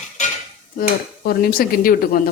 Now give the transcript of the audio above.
ஒரு நிமிஷம் கிண்டி விட்டுக்குவோம். அந்த.